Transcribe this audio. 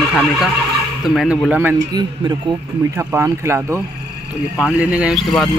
खाने का। तो मैंने बोला मैंने कि मेरे को मीठा पान खिला दो, तो ये पान लेने गए। उसके बाद।